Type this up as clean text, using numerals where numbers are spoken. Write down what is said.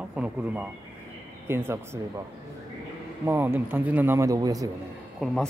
この車。検索すれば。まあでも単純な名前で覚えやすいよね。このマ